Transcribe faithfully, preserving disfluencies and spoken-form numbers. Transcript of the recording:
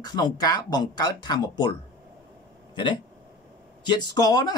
ក្នុងការបង្កើតថាមពល ឃើញទេ? ជាតិស្ករហ្នឹង។